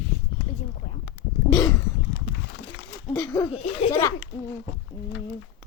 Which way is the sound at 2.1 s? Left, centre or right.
Left.